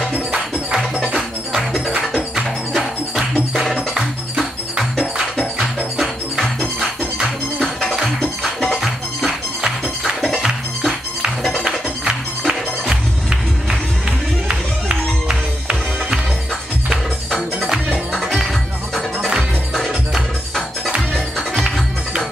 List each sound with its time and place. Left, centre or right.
0.1 s music: right
0.9 s music: centre
3.7 s music: centre
7.5 s music: centre
8.8 s music: centre
11.6 s music: centre
14.5 s music: centre
19.7 s music: centre